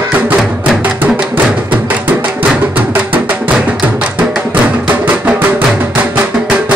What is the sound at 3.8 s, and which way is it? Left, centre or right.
Music, centre.